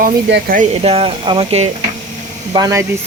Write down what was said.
আমি দেখাই, এটা আমাকে বানাই দিচ্ছে।